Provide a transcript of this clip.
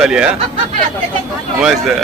आली आहे हा? मस्त.